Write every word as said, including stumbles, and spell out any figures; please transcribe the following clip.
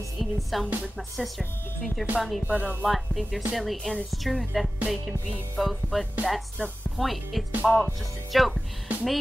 Even some with my sister. You think they're funny, but a lot think they're silly, and it's true that they can be both, but that's the point. It's all just a joke. Maybe.